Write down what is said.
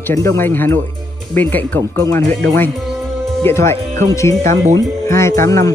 Trấn Đông Anh, Hà Nội, bên cạnh cổng công an huyện Đông Anh. Điện thoại 0984 285.